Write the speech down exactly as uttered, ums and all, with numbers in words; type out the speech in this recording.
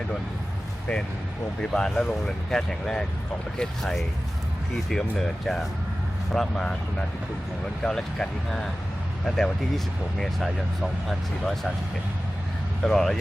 ดล เป็นโรงพยาบาลและโรงเรียนแพทย์แห่งแรกของประเทศไทย ที่ถือกำเนิดจาก พระมหากรุณาธิคุณของรัชกาลรัชกาลที่ ห้า ตั้งแต่วันที่ ยี่สิบหก เมษายน สองพันสี่ร้อยสามสิบเอ็ด ตลอดระยะ